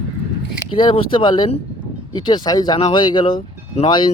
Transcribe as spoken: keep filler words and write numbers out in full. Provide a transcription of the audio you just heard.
Clear বুঝতে পারলেন, ইটের সাইজ জানা হয়ে গেল নয়।